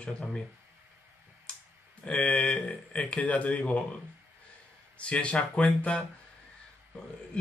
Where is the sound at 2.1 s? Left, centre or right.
Centre.